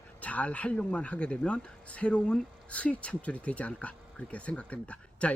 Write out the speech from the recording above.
잘 활용만 하게 되면 새로운 수익 창출이 되지 않을까 그렇게 생각됩니다. 자.